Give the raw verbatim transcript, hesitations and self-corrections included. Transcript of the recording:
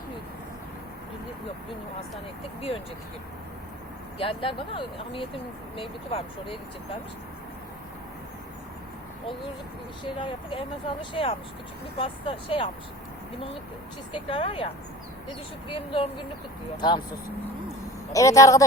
Dün, yok dün hastaneye gittik, bir önceki gün. Geldiler bana, Hamiyet'in mevlütü varmış, oraya gideceklermiş. O bir şeyler yaptık. Elmas abla şey almış, küçük bir pasta şey almış. Limonlu cheesecake'ler var ya. Dedi Şükriye'nin doğum gününü kutluyor. Tamam sus. Evet arkadaşlar.